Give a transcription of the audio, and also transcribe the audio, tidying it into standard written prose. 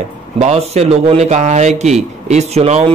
बहुत से लोगों ने कहा है कि इस चुनाव।